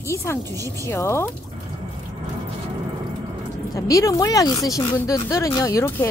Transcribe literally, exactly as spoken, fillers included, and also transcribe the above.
이상 주십시오. 자, 미름 몰약 있으신 분들은요, 이렇게.